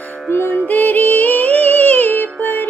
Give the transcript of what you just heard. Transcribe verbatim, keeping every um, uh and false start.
मुंदरी पर।